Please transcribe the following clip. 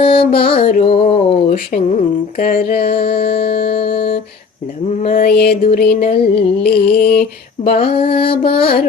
ಬಾರೋ ಶಂಕರ, ನಮ್ಮ ಎದುರಿನಲ್ಲಿ ಬಾಬಾರೋ.